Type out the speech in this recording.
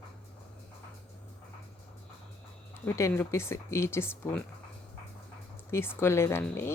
ఇవి 10 rupees each spoon. తీసుకోలేదండి.